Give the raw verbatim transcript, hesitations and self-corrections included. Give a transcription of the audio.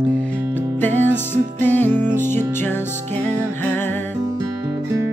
But there's some things you just can't hide.